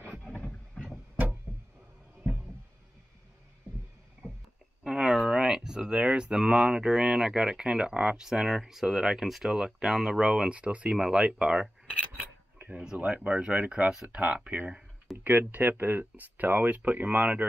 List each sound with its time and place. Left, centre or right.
0.2 s boat: left
4.8 s speech: centre
12.7 s speech: centre